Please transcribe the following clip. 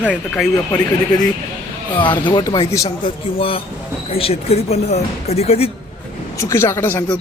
नाही तर काही व्यापारी कधी कधी अर्धवट माहिती सांगतात किंवा काही शेतकरी पण कधी कधी चुकीचा आकडा सांगतात.